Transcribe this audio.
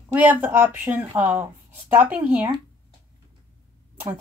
We have the option of stopping here and